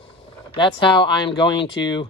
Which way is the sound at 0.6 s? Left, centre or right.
Centre.